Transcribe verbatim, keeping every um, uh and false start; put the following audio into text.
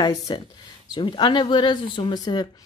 So met ander woorde, as ons hom as 'n